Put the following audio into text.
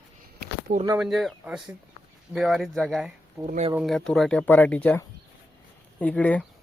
पूर्ण म्हणजे अशी बेवारीच जागा आहे पूर्ण. हे बघून घ्या, तुराट्या पराठीच्या इकडे.